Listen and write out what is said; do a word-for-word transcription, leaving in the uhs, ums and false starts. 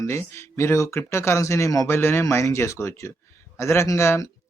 మీరు క్రిప్టో కరెన్సీని మొబైల్లోనే మైనింగ్ చేసుకోవచ్చు. అదే రకంగా.